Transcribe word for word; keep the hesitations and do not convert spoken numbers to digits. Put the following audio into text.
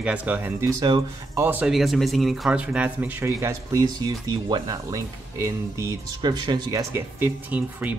You guys go ahead and do so. Also, if you guys are missing any cards for Nats, make sure you guys please use the Whatnot link in the description so you guys get fifteen free.